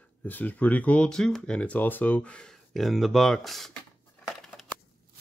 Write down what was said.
This is pretty cool too, and it's also in the box.